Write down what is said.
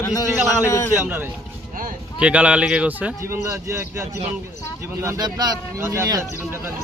মিস্ত্রি গালাগালি করছি আমরা রে। কে গালাগালি কে করছে? জীবন দা, যে একটা জীবন জীবন দেবনাথ, ইঞ্জিনিয়ার। জীবন দেবনাথ।